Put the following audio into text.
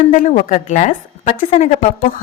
ఒక గ్లాస్, పచ్చిశనగపప్పు.